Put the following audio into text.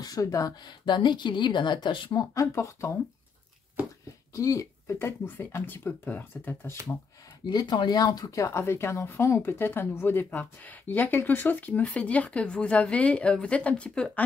D'un équilibre, d'un attachement important qui peut-être nous fait un petit peu peur, cet attachement. Il est en lien en tout cas avec un enfant ou peut-être un nouveau départ. Il y a quelque chose qui me fait dire que vous êtes un petit peu